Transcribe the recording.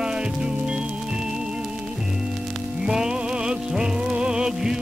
I do. Must hug you.